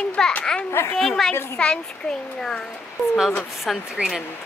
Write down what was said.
But I'm getting my sunscreen on. Smells of sunscreen and